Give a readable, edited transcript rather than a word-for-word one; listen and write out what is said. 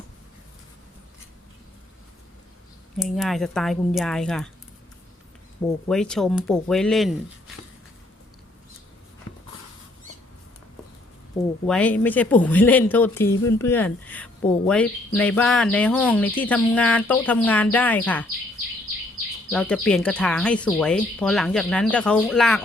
ง่ายๆสไตล์คุณยายค่ะ ปลูกไว้ชม ปลูกไว้เล่น ปลูกไว้ไม่ใช่ปลูกไว้เล่นโทษทีเพื่อนๆ ปลูกไว้ในบ้านในห้องในที่ทำงานโต๊ะทำงานได้ค่ะ เราจะเปลี่ยนกระถางให้สวย พอหลังจากนั้นถ้าเขาลาก